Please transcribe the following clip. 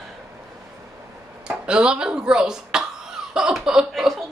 I love it gross. I told